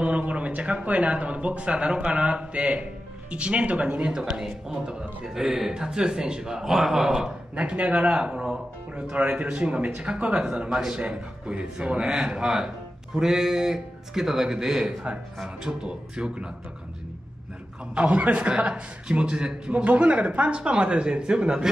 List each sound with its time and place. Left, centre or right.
0.0 s a sound: right
0.5 s speech: right
4.4 s speech: centre
7.5 s speech: right
9.1 s speech: right; by 11.0 s centre
11.0 s speech: right
17.9 s a man's voice: right
18.5 s speech: right
19.7 s speech: right; by 21.6 s centre